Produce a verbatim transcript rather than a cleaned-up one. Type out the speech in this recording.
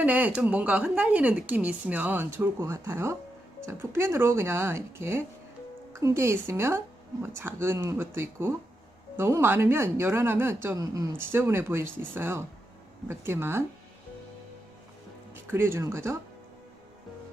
좀 뭔가 흩날리는 느낌이 있으면 좋을 것 같아요. 자, 붓펜으로 그냥 이렇게 큰 게 있으면 뭐 작은 것도 있고, 너무 많으면 열어놔면 좀 음, 지저분해 보일 수 있어요. 몇 개만 이렇게 그려주는 거죠.